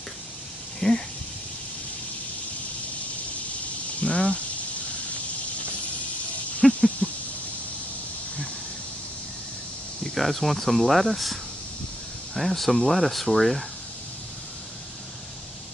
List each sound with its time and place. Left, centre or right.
0.7 s speech: centre
4.0 s cricket: left
6.6 s a sound: centre
7.0 s a sound: left
10.0 s speech: centre
12.4 s speech: centre